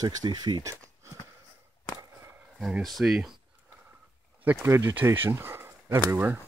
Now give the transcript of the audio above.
60 feet. And you see thick vegetation everywhere.